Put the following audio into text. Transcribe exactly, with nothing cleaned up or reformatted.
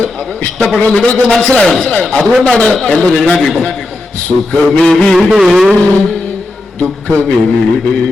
ഇഷ്ടപ്പെടണം, നിങ്ങൾക്ക് മനസ്സിലാകണം. അതുകൊണ്ടാണ് എന്റെ രചനാരൂപം. സുഖമെവിടെ, ദുഃഖമെവിടെ.